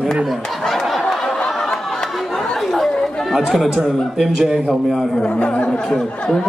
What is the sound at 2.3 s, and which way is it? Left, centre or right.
Chatter, centre.